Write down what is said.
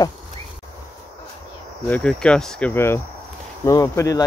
Look at Cascabel. Remember, put the light.